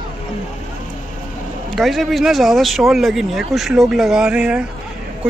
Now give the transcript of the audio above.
Guys अभी इतना ज़्यादा स्टॉल लगी नहीं है, कुछ लोग लगा रहे हैं, कुछ।